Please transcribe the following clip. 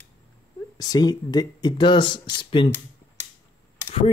See, it does spin pretty.